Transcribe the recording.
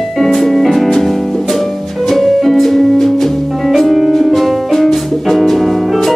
(no speech)